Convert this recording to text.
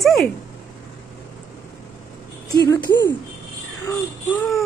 কি এগুলো কি?